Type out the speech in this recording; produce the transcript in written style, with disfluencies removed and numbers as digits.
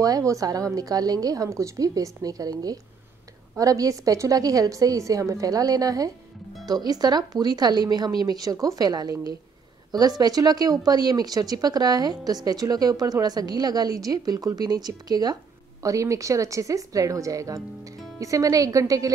हुआ है वो सारा हम निकाल लेंगे, हम कुछ भी वेस्ट नहीं करेंगे। और अब ये स्पैचुला की हेल्प से ही इसे हमें फैला लेना है। तो इस तरह पूरी थाली में हम ये मिक्सचर को फैला लेंगे। अगर स्पैचुला के ऊपर ये मिक्सचर चिपक रहा है तो स्पैचुला के ऊपर थोड़ा सा घी लगा लीजिए, बिल्कुल भी नहीं चिपकेगा और ये मिक्सचर अच्छे से स्प्रेड हो जाएगा। इसे मैंने 1 घंटे के लिए